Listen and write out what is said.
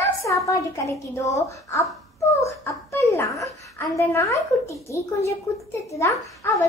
சாப்பாடு கிடைக்குதோ அப்பெல்லாம் அந்த நாய்க்குட்டிக்கு கொஞ்சம் கொடுத்துட்டு தான் அவ.